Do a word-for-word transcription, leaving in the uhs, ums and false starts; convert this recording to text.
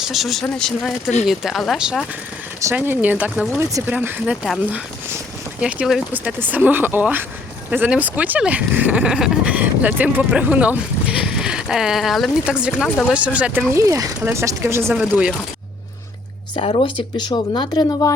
Що вже починає темніти, але ще, ще ні, ні, так на вулиці прям не темно. Я хотіла відпустити самого. О, ви за ним скучили? За цим попригуном. Е, але мені так з вікна здалося, що вже темніє, але все ж таки вже заведу його. Все, Ростік пішов на тренування.